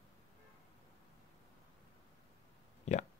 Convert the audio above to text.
Yeah.